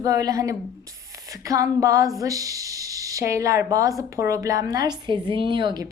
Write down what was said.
Böyle hani sıkan bazı şeyler, bazı problemler sezinliyor gibi.